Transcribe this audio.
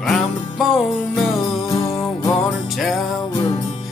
Climbed up on the water tower.